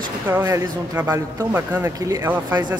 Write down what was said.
Cultural realiza um trabalho tão bacana que ela faz a